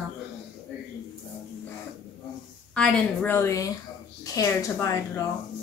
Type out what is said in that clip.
I didn't really care to buy it at all.